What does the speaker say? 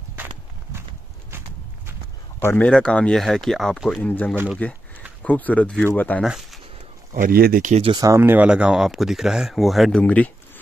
और मेरा काम यह है कि आपको इन जंगलों के खूबसूरत व्यू बताना। और ये देखिए जो सामने वाला गांव आपको दिख रहा है वो है डुंगरी।